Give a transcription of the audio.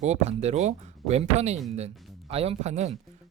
반대로 왼편에 있는 아연판은